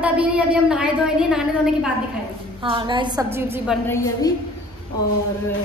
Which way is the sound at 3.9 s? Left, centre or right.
Centre.